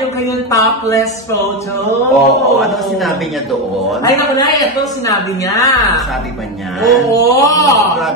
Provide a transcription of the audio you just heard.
Yung kanyang topless photo. Oo, ano sinabi niya doon? Ay, naku na, ito sinabi niya. Sabi ba niya? Oo. Grabe.